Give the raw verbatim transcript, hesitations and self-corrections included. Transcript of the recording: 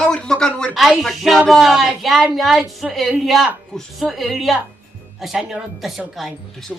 لُکن ؤرۍ۔ آے شاباش، آے مےٚ آے سُہ ایریا۔ کُس؟ سُہ ایریا۔ أسۍ ہا نیرو دٔسِل کامہِ۔ دٔسِل۔